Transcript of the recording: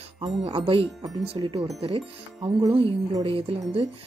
அவங்க அபய் அப்படின்னு சொல்லிட்டு ஒருத்தர், அவங்களும் எங்களுடைய இதில் வந்து.